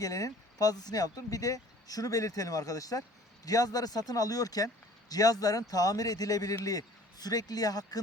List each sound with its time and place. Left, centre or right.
0.0 s speech: left